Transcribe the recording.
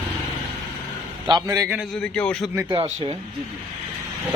তা আপনার এখানে যদি কেউ ওষুধ নিতে আসে, জি জি।